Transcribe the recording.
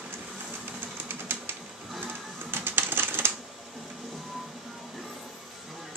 (no speech)